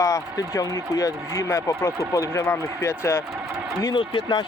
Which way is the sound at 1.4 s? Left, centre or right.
Left.